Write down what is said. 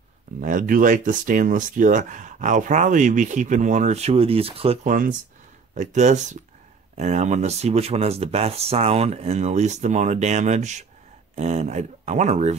And I do like the stainless steel. I'll probably be keeping one or two of these click ones like this, and I'm going to see which one has the best sound and the least amount of damage. And I want to